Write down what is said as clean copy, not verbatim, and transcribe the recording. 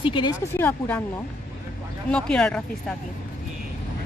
Si queréis que siga curando, no quiero al racista aquí.